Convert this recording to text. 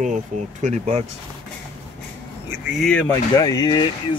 For 20 bucks. With here, my guy here is.